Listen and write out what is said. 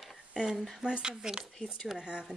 And my son thinks he's 2.5 and